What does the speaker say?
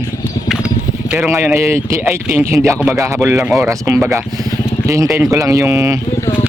Pero ngayon ay I think hindi ako maghahabol ng oras. Kumbaga, hihintayin ko lang yung